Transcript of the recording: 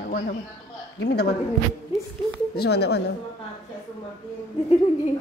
One, one. Give me the one. This one, that one. No?